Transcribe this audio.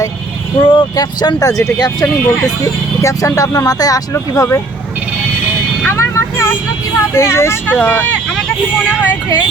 পুরো ক্যাপশনটা, যেটা ক্যাপশনই বলতেছি, ক্যাপশনটা আপনার মাথায় আসলো কিভাবে? আমার মাথায় আসলো কিভাবে? এই যে, আমার কাছে মনে হয়েছে।